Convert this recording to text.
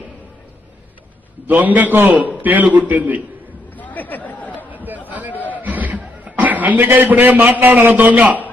దొంగకు తేలుగుట్టింది. అందుకే ఇప్పుడు ఏం మాట్లాడాల దొంగ.